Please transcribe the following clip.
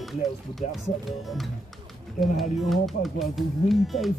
Lås på dassardörren. Den hade ju hoppats på att få skita i.